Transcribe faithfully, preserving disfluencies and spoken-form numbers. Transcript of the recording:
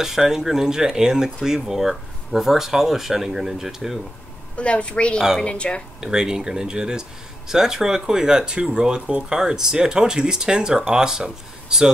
The Shining Greninja and the Kleavor. Reverse Holo Shining Greninja, too. Well, no, it's Radiant oh, Greninja. Radiant Greninja it is. So that's really cool. You got two really cool cards. See, I told you, these tins are awesome. So